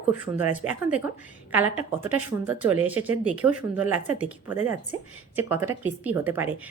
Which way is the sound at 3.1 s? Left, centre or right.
Right.